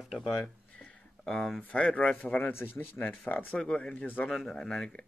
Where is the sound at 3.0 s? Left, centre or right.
Left.